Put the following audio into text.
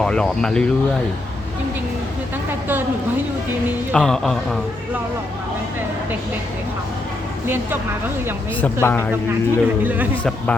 อหลอมมาเรื่อย จริงๆ คือตั้งแต่เกิดหนูก็อยู่ที่นี่อยู่ ๆเออเออเออ รอหลอกมาตั้งแต่เด็กๆเลยค่ะ เรียนจบมาก็คือยังไม่เคย สบาย ไปทำงานที่ไหนเลย สบาย